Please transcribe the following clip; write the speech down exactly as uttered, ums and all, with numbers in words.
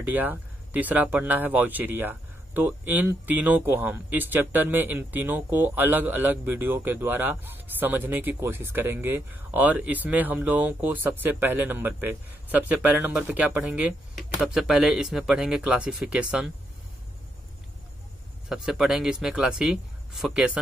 तीसरा पढ़ना है वाउचेरिया। तो इन तीनों को हम इस चैप्टर में इन तीनों को अलग अलग वीडियो के द्वारा समझने की कोशिश करेंगे। और इसमें हम लोगों को सबसे पहले नंबर पे सबसे पहले नंबर पे क्या पढ़ेंगे, सबसे पहले इसमें पढ़ेंगे क्लासिफिकेशन, सबसे पढ़ेंगे इसमें क्लासिफिकेशन।